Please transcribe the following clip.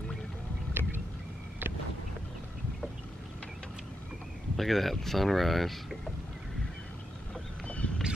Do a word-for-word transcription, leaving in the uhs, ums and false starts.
Look at that sunrise.